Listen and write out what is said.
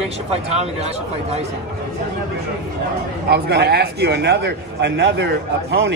Should fight Tommy, then I should fight Tyson. I was going to ask you another opponent.